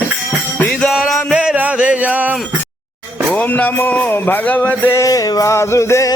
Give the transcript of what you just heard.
సీతారాం జయ రాధేశ్యామ్. ఓం నమో భగవతే వాసుదేవాయ.